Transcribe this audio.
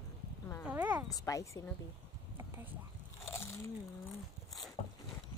Ma spicy no bi.